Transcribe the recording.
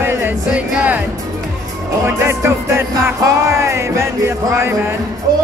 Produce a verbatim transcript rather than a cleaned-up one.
Singen. Und es duftet nach Heu, wenn wir träumen.